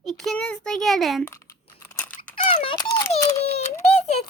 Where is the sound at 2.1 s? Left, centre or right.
Left.